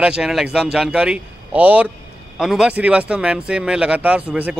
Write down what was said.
Channel exam जानकारी और Anubha Srivastava ma'am से मैं लगातार सुबह से।